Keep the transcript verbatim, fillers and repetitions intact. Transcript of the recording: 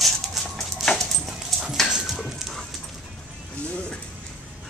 I knew it.